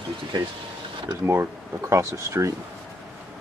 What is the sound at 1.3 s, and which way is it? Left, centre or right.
Speech, right.